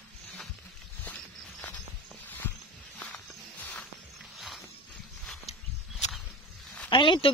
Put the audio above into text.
I need to